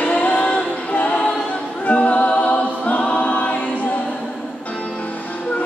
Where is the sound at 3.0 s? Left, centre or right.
Left.